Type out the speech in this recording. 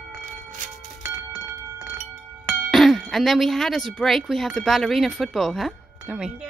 And then we had as a break, we have the ballerina football, huh? Don't we?